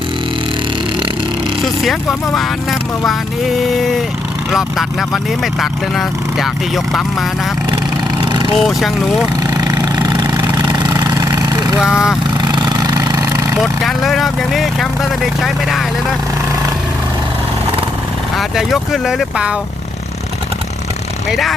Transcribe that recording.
สุดเสียงกว่าเมื่อวานนะเมื่อวานนี้รอบตัดนะวันนี้ไม่ตัดเลยนะจากที่ยกปั๊มมานะครับ โอ้ช่างหนู ว่า หมดกันเลยนะครับอย่างนี้แคมไททานิกใช้ไม่ได้เลยนะ อาจจะยกขึ้นเลยหรือเปล่า ไม่ได้